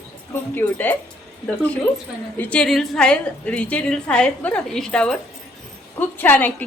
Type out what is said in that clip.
खूप क्यूट आहे दक्षू. हिचे रील्स आहेत बरं इंस्टावर. खूप छान ॲक्टिंग.